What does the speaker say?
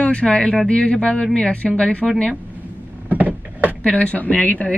O sea, el ratillo ese para dormir ha sido en California. Pero eso, me voy a quitar